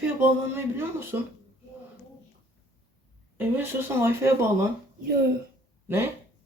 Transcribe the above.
Wi-Fi'ye bağlanmayı biliyor musun? Evet, istiyorsan Wi-Fi'ye bağlan. Yok. Ne?